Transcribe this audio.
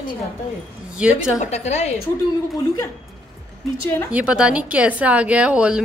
नहीं जाता ये। ये भटक रहा है। छोटी मम्मी को बोलूं क्या? नीचे है ना। ये पता नहीं कैसे आ गया है हॉल।